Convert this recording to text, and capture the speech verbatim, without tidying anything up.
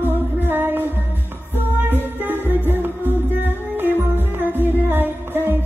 ใคร สวยจังเลยช่างถูกใจมองหน้าที่ไรใจ